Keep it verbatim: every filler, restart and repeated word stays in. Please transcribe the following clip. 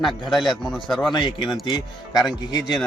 घडाल्यात. म्हणून सर्वांना एक विनंती, कारण की हे जे.